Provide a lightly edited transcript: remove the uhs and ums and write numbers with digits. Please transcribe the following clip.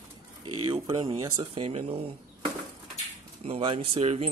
Pra mim, essa fêmea não vai me servir.